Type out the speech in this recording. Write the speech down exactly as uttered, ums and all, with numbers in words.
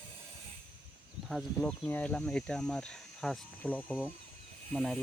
First blog নিয়ে এলাম, এটা আমার ফার্স্ট ব্লগ হবো মানে।